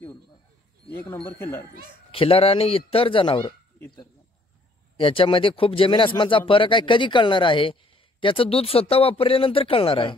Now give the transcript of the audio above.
पिऊन बघा. एक नंबर खिल्लार पीस. खिलार आणि इतर जनावर इतर याच्यामध्ये खूप जमीन आसमानचा फरक आहे. कधी कळणार आहे? त्याचं दूध स्वतः वापरल्यानंतर कळणार आहे.